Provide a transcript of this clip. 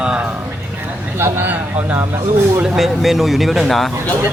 ร้านหน้า เอาน้ำไหมอุ้ยเมนูอยู่นี่แป๊บนึงนะ